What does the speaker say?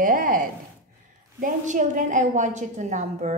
Good. Then children, I want you to number.